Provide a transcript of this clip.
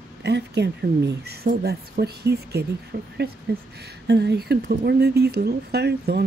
Afghan for me. So that's what he's getting for Christmas. And now you can put one of these little signs on.